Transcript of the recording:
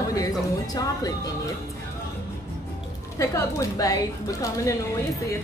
There's no chocolate in it. Take a good bite because I don't know what you say.